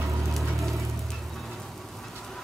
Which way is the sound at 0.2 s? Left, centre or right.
Centre.